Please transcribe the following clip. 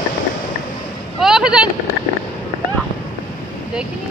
ओ फैजान देखी नहीं।